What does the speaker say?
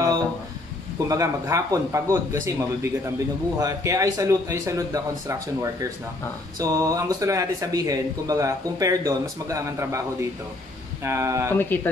Kumbaga maghapon pagod kasi mabibigat ang binubuhat. Kaya I salute the construction workers, no. So, ang gusto lang natin sabihin, kumbaga compare doon, mas magaang ang trabaho dito. Na Kumikita.